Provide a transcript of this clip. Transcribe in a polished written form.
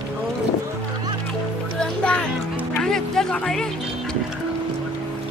ដែរទេក៏អីទេ។